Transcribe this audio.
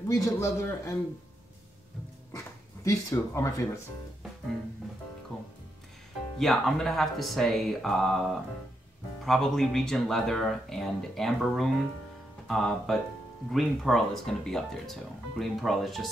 Regent Leather and these two are my favorites. Cool. Yeah, I'm gonna have to say probably Regent Leather and Amber Room, but Green Pearl is gonna be up there too. Green Pearl is just